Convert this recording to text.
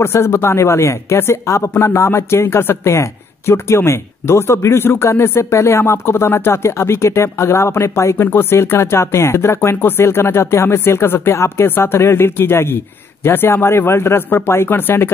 Process बताने वाले हैं कैसे आप अपना नाम चेंज कर सकते हैं चुटकियों में। दोस्तों वीडियो शुरू करने से पहले हम आपको बताना चाहते हैं, अभी के टाइम अगर आप अपने पाई कॉइन को सेल करना चाहते हैं, सिद्रा कॉइन को सेल करना चाहते हैं, हमें सेल कर सकते हैं, आपके साथ रियल डील की जाएगी। जैसे हमारे वर्ल्ड एड्रेस पर पाई कॉइन सेंड।